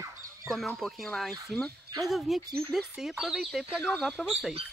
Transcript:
Comer um pouquinho lá em cima, mas eu vim aqui, desci e aproveitei pra gravar pra vocês.